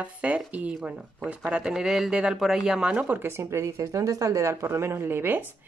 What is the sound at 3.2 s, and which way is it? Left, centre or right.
Speech, right.